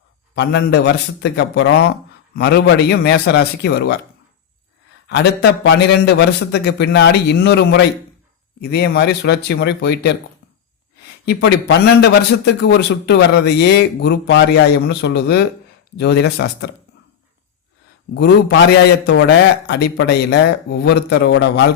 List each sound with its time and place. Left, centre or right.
0.3 s a man's voice: left
5.0 s a man's voice: left
11.3 s a man's voice: left
18.1 s a man's voice: left